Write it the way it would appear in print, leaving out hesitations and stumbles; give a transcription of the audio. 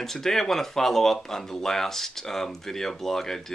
And today I want to follow up on the last video blog I